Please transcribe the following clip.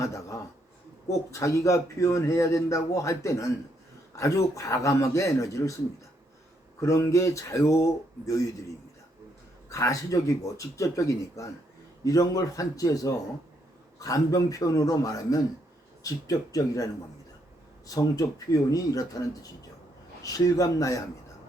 하다가 꼭 자기가 표현해야 된다고 할 때는 아주 과감하게 에너지를 씁니다. 그런 게 자유묘유들입니다. 가시적이고 직접적이니까 이런 걸 환치해서 감정 표현으로 말하면 직접적이라는 겁니다. 성적 표현이 이렇다는 뜻이죠. 실감나야 합니다.